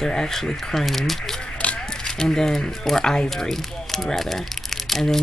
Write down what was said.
They're actually cream, and then, or ivory rather. And then